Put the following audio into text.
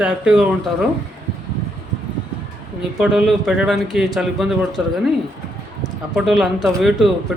యాక్టివ్గా ఉంటారు. ఇప్పటి వాళ్ళు పెట్టడానికి చాలా ఇబ్బంది పడతారు, కానీ అప్పటి వాళ్ళు అంత వెయిట్.